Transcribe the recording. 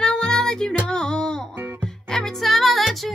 I wanna let you know. Every time I let you